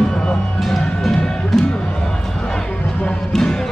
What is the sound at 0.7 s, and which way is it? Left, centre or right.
Music, centre.